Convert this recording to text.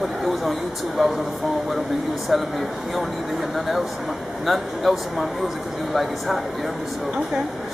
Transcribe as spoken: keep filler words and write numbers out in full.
It was on YouTube. I was on the phone with him, and he was telling me he don't need to hear nothing else, in my, nothing else in my music, because he was like, it's hot. You hear me? So Okay.